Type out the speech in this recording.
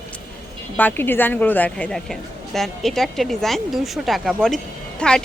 বাকি ডিজাইনগুলো দেখাই, দেখেন। দেন এটা একটা ডিজাইন, 200 টাকা, বডি 30।